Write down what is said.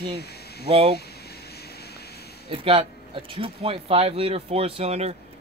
Rogue. It's got a 2.5 liter four-cylinder.